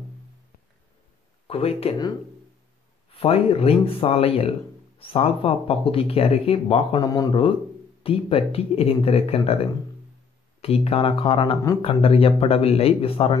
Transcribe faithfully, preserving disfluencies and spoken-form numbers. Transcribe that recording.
குவைத்தின் five ring சாலையில் சால்வா பகுதிக்கு அருகே வாகனம் ஒன்று தீப்பற்றி எரிந்திருக்கின்றது. தீக்கான காரணம் கண்டறியப்படவில்லை. விசாரணை.